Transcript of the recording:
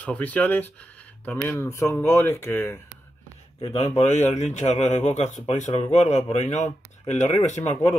Oficiales. También son goles que también por ahí el hincha de Boca por ahí se lo recuerda, por ahí no. El de River sí me acuerdo.